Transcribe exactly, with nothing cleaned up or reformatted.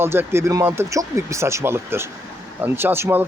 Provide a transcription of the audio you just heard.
Alacak diye bir mantık çok büyük bir saçmalıktır. Yani saçmalık.